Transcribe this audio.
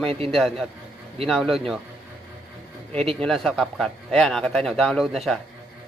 Maintindihan at dinownload nyo, edit nyo lang sa CapCut. Ayan, nakita nyo, download na siya.